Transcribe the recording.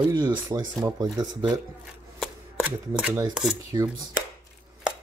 I usually just slice them up like this a bit, get them into nice big cubes.